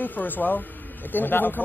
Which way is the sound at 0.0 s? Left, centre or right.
Left.